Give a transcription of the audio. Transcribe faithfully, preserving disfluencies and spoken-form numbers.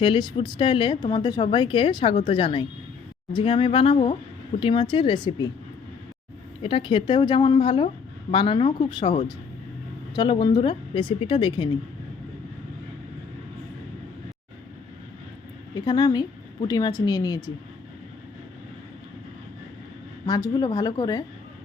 Shelley's food স্টাইলে তোমাদের সবাইকে স্বাগত জানাই। আজকে আমি বানাবো পুঁটি মাছের রেসিপি। এটা খেতেও যেমন ভালো, বানানোও খুব সহজ। চলো বন্ধুরা, রেসিপিটা দেখে নিই। এখানে আমি পুঁটি মাছ নিয়ে নিয়েছি। মাছগুলো ভালো করে